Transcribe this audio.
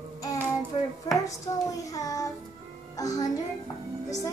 And for the first one we have 100. The